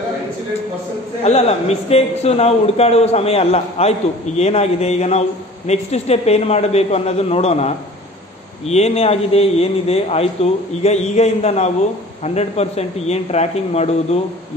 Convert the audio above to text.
Incident persons. ಅಲ್ಲ, mistakes ನಾವು ಹುಡ್ಕಾಡುವ ಸಮಯ ಅಲ್ಲ. ಆಯಿತು, ಈಗ ಏನಾಗಿದೆ, ಈಗ ನಾವು ನೆಕ್ಸ್ಟ್ ಸ್ಟೆಪ್ ಏನು ಮಾಡಬೇಕು ಅನ್ನೋದು ನೋಡೋಣ. ಏನೇ ಆಗಿದೆ, ಏನಿದೆ, ಆಯಿತು. ಈಗ ಇಂದ ನಾವು 100% ಏನು ಟ್ರ್ಯಾಕಿಂಗ್ ಮಾಡುವುದು.